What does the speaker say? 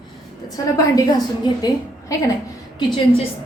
तर चला, भांडी घासून घेते, आहे का नाही? किचनचे.